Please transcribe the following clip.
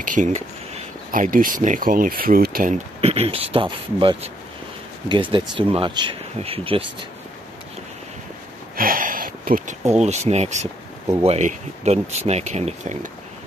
Snacking. I do snack only fruit and stuff, but I guess that's too much. I should just put all the snacks away. Don't snack anything.